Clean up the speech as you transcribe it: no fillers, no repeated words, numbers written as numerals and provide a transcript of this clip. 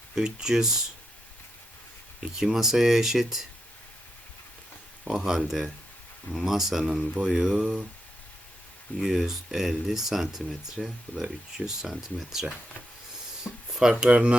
300. İki masaya eşit. O halde masanın boyu 150 santimetre. Bu da 300 santimetre. Farklarına